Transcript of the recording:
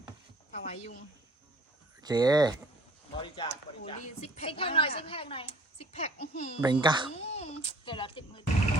ถวายยุง โอเค โอ้ยซิกแพค ซิกแพคหน่อยซิกแพคหน่อย ซิกแพคอื้อหือ เบ่งกล้าม เดี๋ยวเราติดมือ